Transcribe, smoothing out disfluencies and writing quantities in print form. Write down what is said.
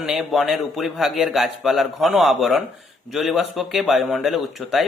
বনের উপরিভাগের গাছপালার ঘন আবরণ জলীয়বাষ্পকে বায়ুমণ্ডলের উচ্চতায়